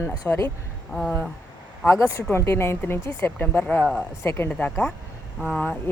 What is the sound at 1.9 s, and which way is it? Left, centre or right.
A woman's voice, left.